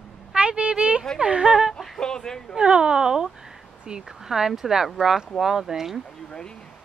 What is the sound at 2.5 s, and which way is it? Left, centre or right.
A woman's voice, right.